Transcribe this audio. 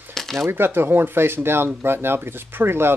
Now we've got the horn facing down right now because it's pretty loud.